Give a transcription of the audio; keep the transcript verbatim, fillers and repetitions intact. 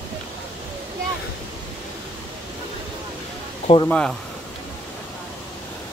Quarter mile.